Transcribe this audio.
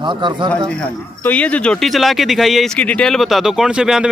हाँ, कर सकता। हाँ जी, हाँ जी। तो ये जो झोटी चला के दिखाई है, इसकी डिटेल बता दो, कौन से ब्यांत?